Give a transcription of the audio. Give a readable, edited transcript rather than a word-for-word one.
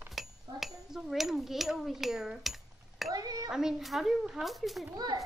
There's a random gate over here. I mean, how do you get? What?